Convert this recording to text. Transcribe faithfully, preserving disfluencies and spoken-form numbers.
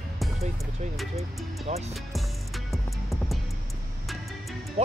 Between, in between, in between. Nice.